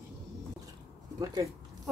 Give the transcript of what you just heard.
Okay.